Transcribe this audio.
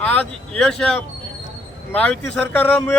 आज यश महायुती सरकारला.